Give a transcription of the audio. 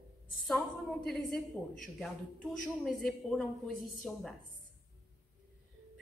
Sans remonter les épaules, je garde toujours mes épaules en position basse.